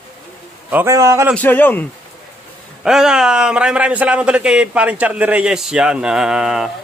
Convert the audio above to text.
Okay mga kalogs, yun. Ayun, maraming maraming salamat ulit kay paring Charlie Reyes. Yan.